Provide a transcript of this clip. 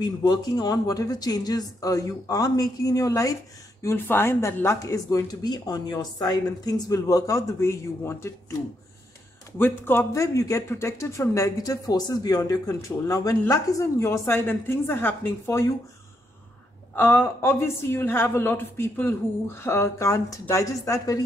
Been working on, whatever changes you are making in your life, you will find that luck is going to be on your side and things will work out the way you want it to. With cobweb, you get protected from negative forces beyond your control. Now, when luck is on your side and things are happening for you, obviously you'll have a lot of people who can't digest that very